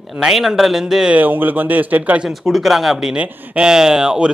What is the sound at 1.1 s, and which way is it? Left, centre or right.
Speech, right.